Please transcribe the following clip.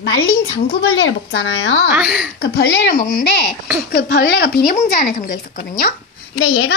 말린 장구벌레를 먹잖아요. 그 벌레를 먹는데 그 벌레가 비닐봉지 안에 담겨 있었거든요. 근데 얘가